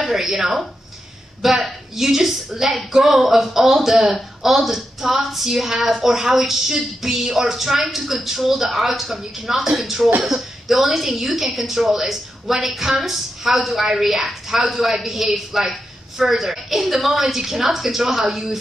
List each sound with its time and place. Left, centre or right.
0.0 s speech: centre